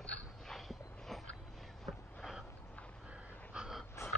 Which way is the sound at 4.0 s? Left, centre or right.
Left.